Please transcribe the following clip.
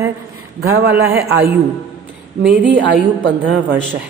घ वाला है आयु, मेरी आयु 15 वर्ष है।